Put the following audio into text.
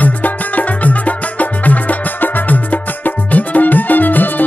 (no speech)